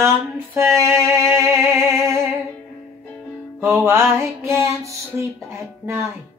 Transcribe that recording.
Unfair. Oh, I can't sleep at night.